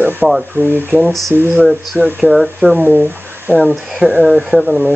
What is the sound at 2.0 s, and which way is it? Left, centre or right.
Speech, right.